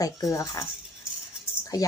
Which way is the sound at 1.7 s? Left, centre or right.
Left.